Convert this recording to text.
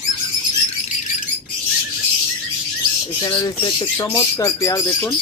এখানে রয়েছে একটা চমৎকার পেয়ার, দেখুন।